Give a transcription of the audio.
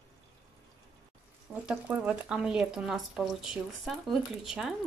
Вот такой вот омлет у нас получился. Выключаем.